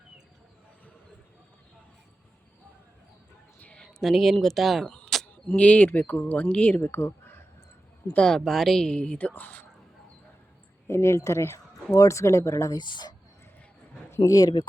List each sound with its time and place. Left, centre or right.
3.6 s a sound: centre
4.0 s speech: centre
5.1 s a sound: centre
5.5 s speech: centre; by 7.4 s left
8.1 s speech: centre
10.8 s speech: left
12.7 s speech: left
14.2 s speech: left